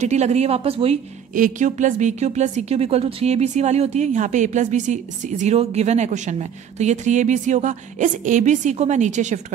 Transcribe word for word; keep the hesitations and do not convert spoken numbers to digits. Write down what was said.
लग रही है वापस वही a cube plus b cube plus c cube equal to three a b c वाली होती है। यहाँ पे a plus b c zero given है क्वेश्चन में, तो ये three A B C होगा। इस A B C को मैं नीचे शिफ्ट।